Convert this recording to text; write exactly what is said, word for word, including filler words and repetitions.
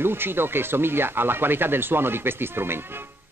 Lucido che somiglia alla qualità del suono di questi strumenti.